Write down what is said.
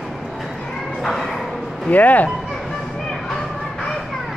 Yeah.